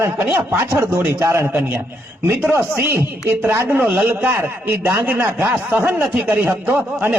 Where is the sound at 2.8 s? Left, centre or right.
Right.